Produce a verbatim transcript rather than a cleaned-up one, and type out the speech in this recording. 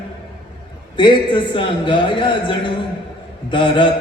तेच सांगाया जणू दारात.